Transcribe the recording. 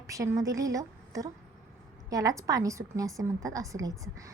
कॅप्शनमध्ये लिहिलं तर यालाच पाणी सुटणे असे म्हणतात, असं लिहायचं.